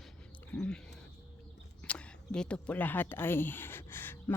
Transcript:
Dito po lahat ay